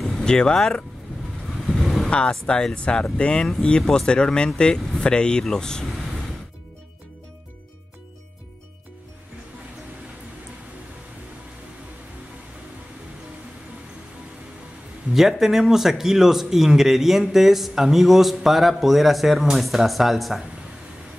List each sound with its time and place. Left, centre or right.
0.2 s speech: centre
1.7 s vehicle: centre
2.0 s speech: centre
15.1 s speech: centre